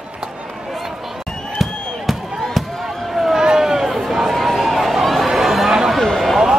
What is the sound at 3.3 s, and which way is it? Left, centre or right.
Run, right.